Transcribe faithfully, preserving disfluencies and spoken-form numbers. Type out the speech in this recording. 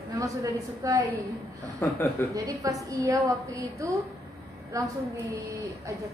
Memang sudah disukai. Jadi pas iya waktu itu langsung diajak.